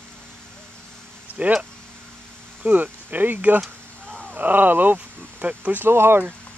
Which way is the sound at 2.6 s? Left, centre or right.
Right.